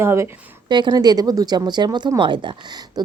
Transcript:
হবে। তো এখানে দিয়ে দেবো 2 চামচের মতো ময়দা। তো।